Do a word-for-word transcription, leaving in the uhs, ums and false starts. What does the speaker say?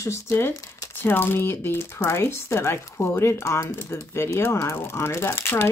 Interested, tell me the price that I quoted on the video and I will honor that price.